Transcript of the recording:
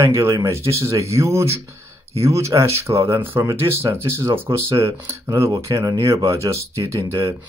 Angle image. This is a huge, huge ash cloud, and from a distance, this is of course another volcano nearby, just did in the